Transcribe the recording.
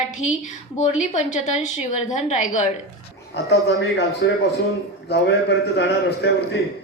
Borli Panchatan, Shrivardhan, Raigad. आताच आम्ही गालसुरेपासून जावळेपर्यंत जाणार रस्त्यावरती.